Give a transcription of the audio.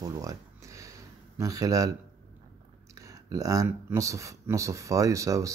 وال Y. من خلال الآن نصف phi يساوي.